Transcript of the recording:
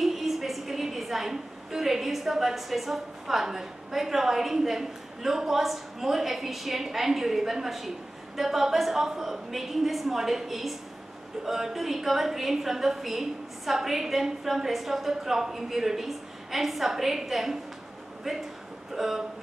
Is basically designed to reduce the work stress of farmer by providing them low cost, more efficient and durable machine. The purpose of making this model is to recover grain from the field, separate them from rest of the crop impurities and separate them with